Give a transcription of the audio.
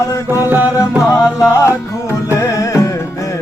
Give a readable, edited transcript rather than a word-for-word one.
গলার মালা খুলে।